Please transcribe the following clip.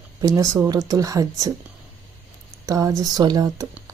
പിന്നെ സൂറത്തുൽ ഹജ്ജ്, താജ് സ്വലാത്ത്.